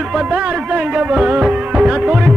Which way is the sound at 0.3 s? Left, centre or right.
Centre.